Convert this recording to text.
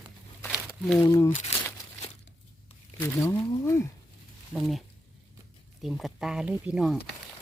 หมู่หนึ่ง พี่น้อง เบิ่งนี่ เต็มกระตาเลยพี่น้อง